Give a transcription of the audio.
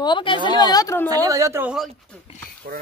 No, porque saliva de otro, no. Saliva de otro.